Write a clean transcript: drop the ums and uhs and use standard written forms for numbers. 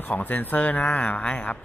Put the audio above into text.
ของเซ็นเซอร์หน้ามาให้ครับ